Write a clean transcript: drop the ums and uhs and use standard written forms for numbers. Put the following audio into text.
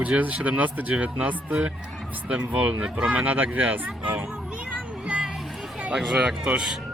17, 19, wstęp wolny, Promenada Gwiazd. O. Także jak ktoś